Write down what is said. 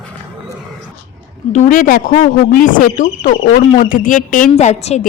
দূরে দেখো হুগলি সেতু, তো ওর মধ্যে দিয়ে ট্রেন যাচ্ছে।